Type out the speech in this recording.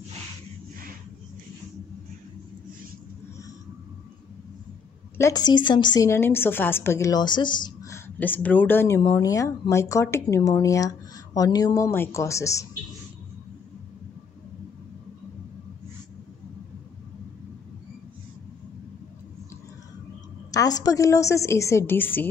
Let's see some synonyms of aspergillosis. It is brooder pneumonia, mycotic pneumonia, or pneumomycosis. Aspergillosis is a disease